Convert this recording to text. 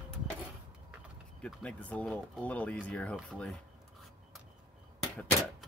Make this a little easier, hopefully. Cut that.